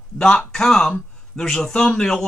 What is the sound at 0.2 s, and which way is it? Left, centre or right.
Speech, centre.